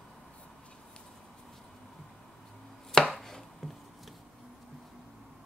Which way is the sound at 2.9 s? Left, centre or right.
Centre.